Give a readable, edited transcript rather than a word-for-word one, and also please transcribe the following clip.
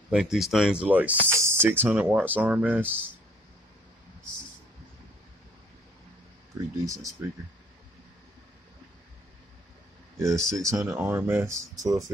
I think these things are like 600 watts RMS. Pretty decent speaker. Yeah, 600 RMS, 1250.